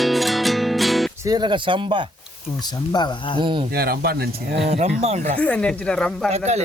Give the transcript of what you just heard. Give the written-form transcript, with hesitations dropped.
சீரக சம்பா. ஓ, சம்பாவா? ஏன் ரம்பா நினைச்சேன்? ரம்பான்றான். நினைச்சிட்டேன் ரம்பா. தக்காளி.